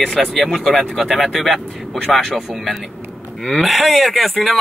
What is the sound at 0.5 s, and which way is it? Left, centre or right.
Speech, centre.